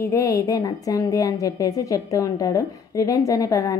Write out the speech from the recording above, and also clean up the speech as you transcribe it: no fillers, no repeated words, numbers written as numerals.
ఇదే ఇదే నచ్చింది అని చెప్పేసి చెప్తూ ఉంటాడు. రివెంజ్ అనే పదాన్ని.